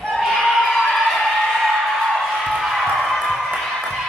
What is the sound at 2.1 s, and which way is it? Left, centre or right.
Music, centre.